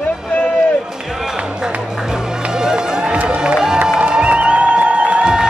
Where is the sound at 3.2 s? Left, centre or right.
Right.